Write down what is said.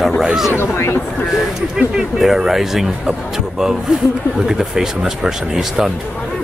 Are rising. They are rising up to above. Look at the face on this person. He's stunned.